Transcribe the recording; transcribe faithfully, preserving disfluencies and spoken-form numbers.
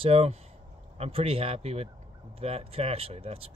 So I'm pretty happy with that. Actually, that's